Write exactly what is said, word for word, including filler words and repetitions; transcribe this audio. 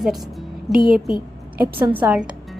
D A P, Epsom salt.